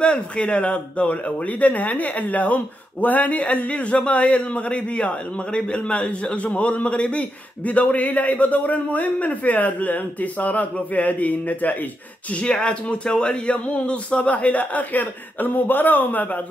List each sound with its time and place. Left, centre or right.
0.0 s speech: left
12.6 s speech: left
15.4 s a man's voice: left